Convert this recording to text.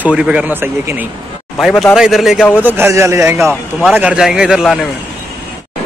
100 रुपये करना सही है कि नहीं। भाई बता रहा है इधर लेके आओगे तो घर चले जाएगा, तुम्हारा घर जाएंगे इधर लाने में।